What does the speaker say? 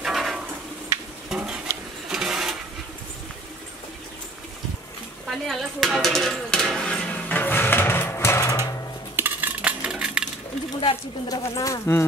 தண்ணி நல்லா சூடாக இஞ்சி பூண்டு அரைச்சிட்டு வந்துடுறேன்.